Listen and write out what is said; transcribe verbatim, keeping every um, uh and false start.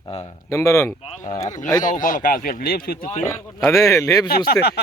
Number one. లేపు చూస్తే చూడు. అదే లేపి చూస్తే.